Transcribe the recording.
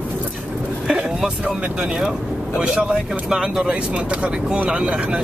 ومصر ام الدنيا، وان شاء الله هيك مثل ما عنده الرئيس منتخب يكون عندنا إحنا.